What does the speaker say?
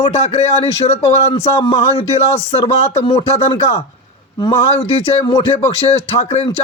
ठाकरे आणि शरद पवारांचा महायुतीला सर्वात मोठा दणका. महायुतीचे मोठे पक्ष ठाकरेंच्या.